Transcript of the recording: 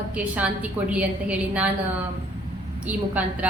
ಶಾಂತಿ ಕೊಡಲಿ ಅಂತ ಹೇಳಿ ನಾನು ಈ ಮುಖಾಂತರ.